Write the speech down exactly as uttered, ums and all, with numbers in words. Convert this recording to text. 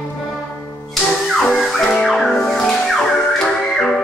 (no speech)